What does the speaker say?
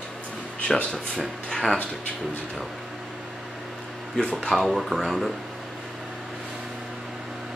Just a fantastic jacuzzi tub. Beautiful tile work around it.